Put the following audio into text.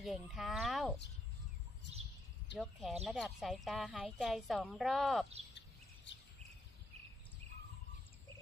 เหย่งเท้า ยกแขนระดับสายตาหายใจ2 รอบ